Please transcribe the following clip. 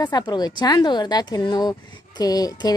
Aprovechando, ¿verdad? Que no, que